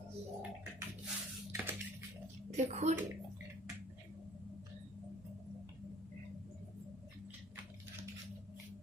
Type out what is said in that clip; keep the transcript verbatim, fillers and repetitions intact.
দেখুন।